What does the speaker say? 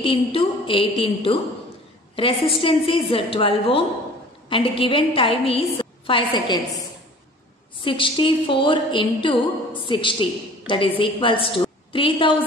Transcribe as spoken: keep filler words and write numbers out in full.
Into eight into resistance is twelve ohm and given time is five seconds. sixty-four into sixty, that is equals to three thousand.